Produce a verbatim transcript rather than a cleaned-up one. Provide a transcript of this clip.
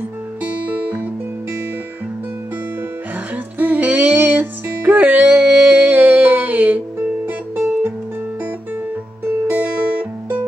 Everything's great.